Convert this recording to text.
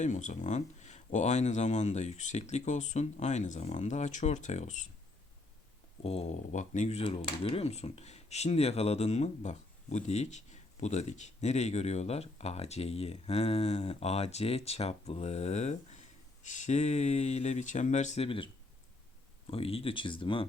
O zaman. O aynı zamanda yükseklik olsun, aynı zamanda açıortay olsun. Oo, bak ne güzel oldu, görüyor musun? Şimdi yakaladın mı? Bak bu dik, bu da dik. Nereyi görüyorlar? AC'yi. He, AC çaplı şeyle bir çember çizebilirim. O iyi de çizdim ha.